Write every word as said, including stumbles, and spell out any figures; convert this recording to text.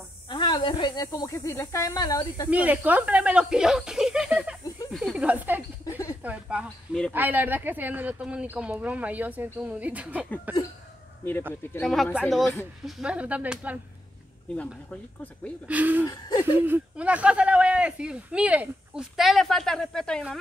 Ajá, como que si les cae mal ahorita. Mire, cómpreme lo que yo quiera. Y lo acepto. No me paja. Mire, pues. Ay, la verdad es que si yo no lo tomo ni como broma, yo siento un nudito. Mire, pero usted quiere Estamos actuando vos. Voy a tratar de actuar. Mi mamá es cualquier cosa, cuídala. Una cosa le voy a decir. Mire, usted le falta respeto a mi mamá.